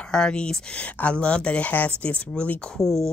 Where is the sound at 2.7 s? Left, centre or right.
Centre.